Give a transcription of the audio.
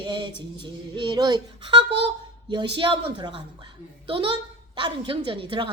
진실의 하고 여시아문 들어가는 거야. 또는 다른 경전이 들어가는.